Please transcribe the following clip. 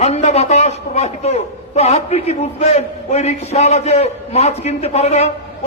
ঠান্ডা বাতাস প্রবাহিত। তো আপনি কি বুঝবেন ওই রিক্সাওয়ালা যে মাছ কিনতে পারে না?